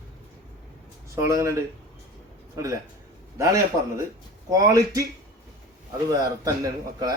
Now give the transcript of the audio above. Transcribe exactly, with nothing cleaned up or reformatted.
Shawl എങ്ങനെയുണ്ട്? കണ്ടില്ലേ? ഇതാണ് ഞാൻ പറഞ്ഞത്, ക്വാളിറ്റി അത് വേറെ തന്നെയാണ് മക്കളെ.